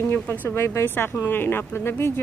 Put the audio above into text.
Inyong pagsubaybay sa aking mga ina-upload na video.